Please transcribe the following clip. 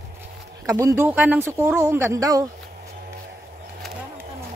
Kabundukan ng Socorro, ang ganda oh.